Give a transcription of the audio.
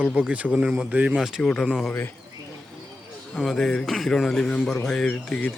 অল্প কিছুক্ষণের মধ্যেই মাছটি ওঠানো হবে আমাদের কিরণ আলী মেম্বার ভাইয়ের দিঘিতে।